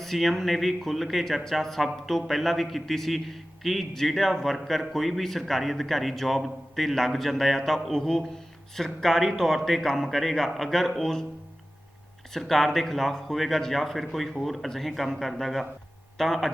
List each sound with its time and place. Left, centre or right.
0.0 s a man's voice: centre
12.3 s a man's voice: centre